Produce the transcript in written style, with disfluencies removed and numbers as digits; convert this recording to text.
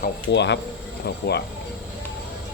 ข้าวคั่วครับข้าวคั่ว